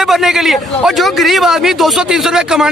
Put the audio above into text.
भरने के लिए। और जो गरीब आदमी 200-300 रुपए कमाने।